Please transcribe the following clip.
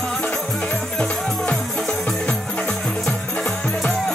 (no speech)